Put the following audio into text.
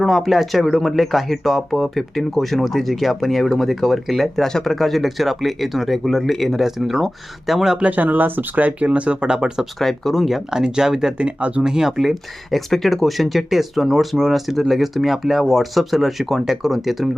आपल्या आजच्या व्हिडिओमधले काही टॉप 15 क्वेश्चन होते, जे की आपण या व्हिडिओमध्ये कव्हर केले आहेत. तर अशा प्रकारचे लेक्चर आपले येथून रेग्युलरली येणारे असतील मित्रांनो. त्यामुळे आपल्या चॅनलला सबस्क्राईब केलं नसेल तर फटाफट सबस्क्राईब करून घ्या. आणि ज्या विद्यार्थ्यांनी अजूनही आपले एक्सपेक्टेड क्वेश्चनचे टेस्ट किंवा नोट्स मिळवले असतील, तर लगेच तुम्ही आपल्या व्हॉट्सअप सेलरशी कॉन्टॅक्ट करून तेथून.